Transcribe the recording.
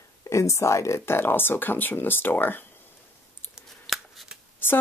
inside it that also comes from the store. So